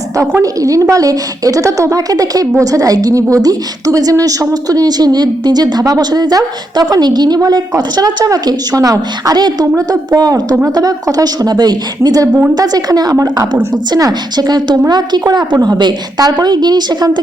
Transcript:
তখন ইলিন বলে, এটা তো তোমাকে দেখে বোঝা যায় গিনি বৌদি, তুমি যেমন সমস্ত জিনিসে নিজের ধাবা বসাতে যাও। তখনই গিনি বলে, কথা শোনাচ্ছ আমাকে? শোনাও। আরে তোমরা তো পর, তোমরা তো আমাকে কথা শোনাবেই। নিজের বোনটা যেখানে আমার আপন হচ্ছে না, সেখানে তোমরা কি করে আপন হবে? তারপরেই গিনি সেখান থেকে।